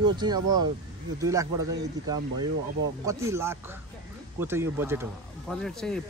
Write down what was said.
यो चाहिँ अब यो 2 लाखबाट चाहिँ यति काम भयो, अब कति लाखको चाहिँ यो बजेट हो? बजेट चाहिँ।